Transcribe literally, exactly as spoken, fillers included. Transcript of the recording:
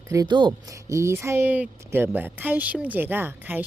그래도 이 살, 그 뭐야, 칼슘제가, 칼.